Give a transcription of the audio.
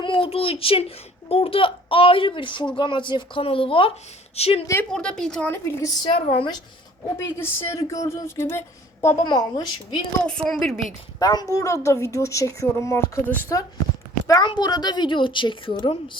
Olduğu için burada ayrı bir Furkan Hacıyev kanalı var. Şimdi burada bir tane bilgisayar varmış. O bilgisayarı gördüğünüz gibi babam almış. Windows 11 bilgisayar. Ben burada video çekiyorum arkadaşlar. Ben burada video çekiyorum.